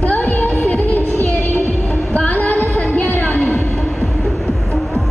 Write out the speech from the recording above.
Third year Civil Engineering, Balala Sandhyarani.